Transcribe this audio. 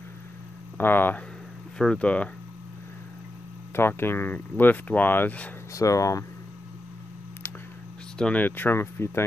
For the talking lift wise. So still need to trim a few things.